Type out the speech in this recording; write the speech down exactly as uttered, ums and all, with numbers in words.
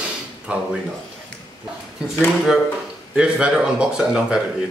Probably not. Misschien moeten we eerst verder unboxen en dan verder eten.